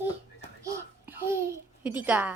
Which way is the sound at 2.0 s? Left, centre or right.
Centre.